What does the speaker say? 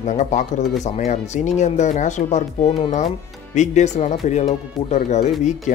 இருந்தாங்க. பார்க்குறதுக்கு செமையாக இருந்துச்சு. நீங்கள் இந்த நேஷ்னல் பார்க் போகணுன்னா வீக் டேஸ்லனா பெரிய அளவுக்கு கூட்டம் இருக்காது. வீக்.